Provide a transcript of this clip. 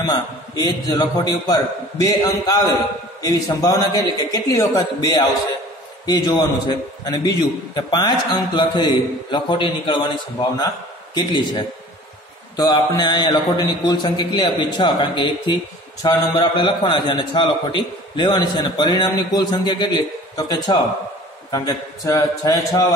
એમાં એ જ લખોટી ઉપર 2 અંક આવે એવી સંભાવના કેટલી, કે કેટલી વખત 2 આવશે એ જોવાનું છે. અને બીજું કે 5 અંક લખેલી લખોટી નીકળવાની સંભાવના કેટલી છે. તો આપણે અહીંયા લખોટીની કુલ સંખ્યા કેટલી આપી? 6, કારણ કે 1 થી 6 નંબર આપણે લખવાના છે અને 6 લખોટી લેવાની છે. અને પરિણામની કુલ સંખ્યા કેટલી? તો કે 6, કારણ કે 6 6.